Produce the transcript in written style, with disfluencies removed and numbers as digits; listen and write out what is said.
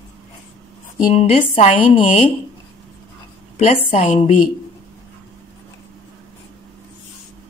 Into sin A plus sin B.